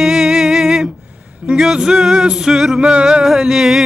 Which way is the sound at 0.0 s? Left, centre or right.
Centre.